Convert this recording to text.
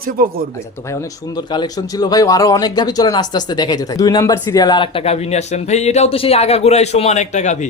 করবে। আচ্ছা, তো ভাই অনেক সুন্দর কালেকশন ছিল ভাই, আরো অনেক গাভি চলেন আস্তে আস্তে দেখাইতে থাকি। 2 নাম্বার সিরিয়াল আর একটা গাভি নিয়ে আসলেন ভাই, এটাও তো সেই আগাগোড়ায় সমান একটা গাভি।